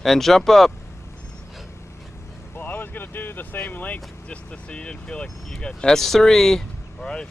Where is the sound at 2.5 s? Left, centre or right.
Left.